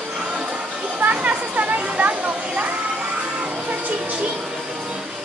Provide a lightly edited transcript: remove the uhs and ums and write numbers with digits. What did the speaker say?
Y pandas están ayudando, mira. Es el chinchín.